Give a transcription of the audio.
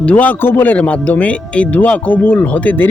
দোয়া কবুলের মাধ্যমে এই দোয়া কবুল হতে দেরি।